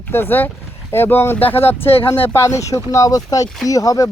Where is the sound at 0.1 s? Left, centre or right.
Left.